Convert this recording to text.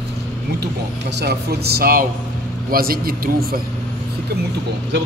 Muito bom. Com essa flor de sal, o azeite de trufa, fica muito bom.